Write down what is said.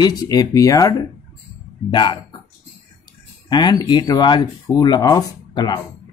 Which appeared dark and it was full of cloud.